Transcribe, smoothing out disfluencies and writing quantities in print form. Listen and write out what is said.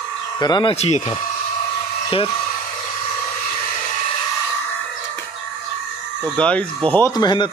कराना चाहिए था। खैर तो गाइस बहुत मेहनत।